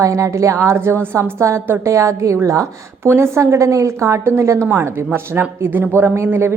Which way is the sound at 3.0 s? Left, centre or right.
Right.